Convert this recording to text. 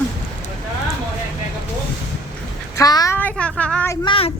ขายค่ะ ขาย มา